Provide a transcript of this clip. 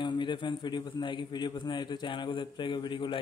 उम्मीद है friends video पसंद आएगी। वीडियो पसंद आए तो चैनल को सब्सक्राइब और वीडियो को लाइक।